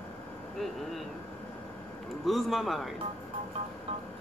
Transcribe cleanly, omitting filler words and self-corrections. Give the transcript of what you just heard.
Lose my mind.